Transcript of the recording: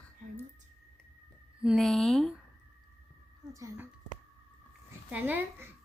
잘못. 네. 잘못. 저는.